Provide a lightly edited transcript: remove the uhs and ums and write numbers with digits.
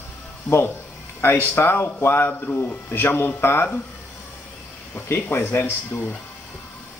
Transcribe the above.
Bom, aí está o quadro já montado, ok? Com as hélices do